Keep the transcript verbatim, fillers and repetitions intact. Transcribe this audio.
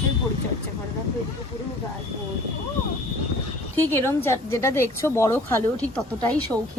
পরিচর্যা করে। দেখো এদিকে পুরো গাছ ভর্তি। ঠিক এরম যেটা দেখছো বড় খালু ঠিক ততটাই শৌখিন।